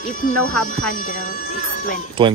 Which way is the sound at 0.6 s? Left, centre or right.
Left.